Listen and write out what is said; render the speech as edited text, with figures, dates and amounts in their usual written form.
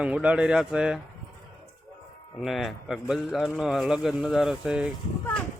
ઉડાડી રહ્યા છે અને કંઈક બજારનો અલગ જ નજારો છે.